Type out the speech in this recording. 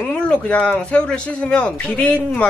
맹물로 그냥 새우를 씻으면 비린